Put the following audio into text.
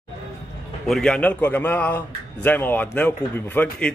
ورجعنا لكم يا جماعة زي ما وعدناكم بمفاجاه.